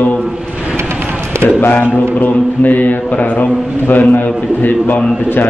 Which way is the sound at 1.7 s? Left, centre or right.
Left.